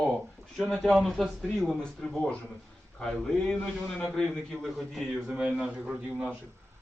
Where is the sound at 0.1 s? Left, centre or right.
Centre.